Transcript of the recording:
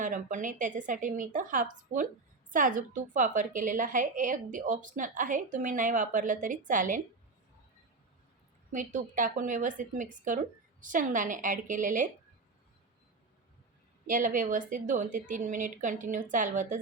नरम पण नाही. त्याच्यासाठी मी इथं हाफ स्पून साजूक तूप वापर केलेला आहे. हे अगदी ऑप्शनल आहे, तुम्ही नाही वापरलं तरी चालेल. मी तूप टाकून व्यवस्थित मिक्स करून शेंगदाणे ॲड केलेले आहेत. याला व्यवस्थित 2 ते 3 मिनिट कंटिन्यू चालवतच.